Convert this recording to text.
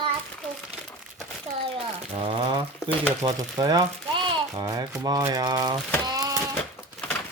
저요. 아, 소율이가 도와줬어요? 네. 아이, 고마워요. 네.